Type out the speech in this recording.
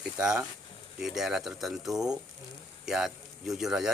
Kita di daerah tertentu, ya jujur aja.